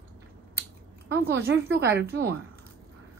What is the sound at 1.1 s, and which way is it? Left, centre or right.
Speech, right.